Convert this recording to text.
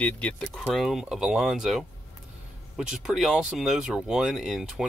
Did get the chrome of Alonso, which is pretty awesome. Those are 1 in 20.